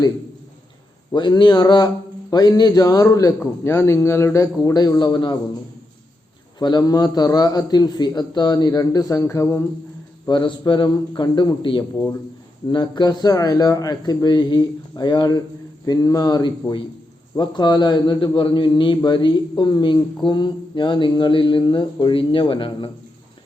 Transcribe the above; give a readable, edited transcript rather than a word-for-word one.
വഇന്നി ജാറു ലക്കും, ഞാൻ നിങ്ങളുടെ കൂടെയുള്ളവനാകുന്നു. ഫലമ്മ തറാഅത്തിൽ ഫിഅത്താനി, രണ്ട് സംഘവും പരസ്പരം കണ്ടുമുട്ടിയപ്പോൾ നകസ അല അഖിബൈഹി, അയാൾ പിന്മാറിപ്പോയി. വഖാല, എന്നിട്ട് പറഞ്ഞു, ഇന്നി ബരീഉം മിൻകും, ഞാൻ നിങ്ങളിൽ നിന്ന് ഒഴിഞ്ഞവനാണ്.